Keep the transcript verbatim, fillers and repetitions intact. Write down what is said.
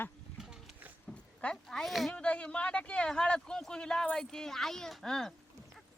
काय निवद ही मांडा की हळद कुंकू ही लावायची. हा.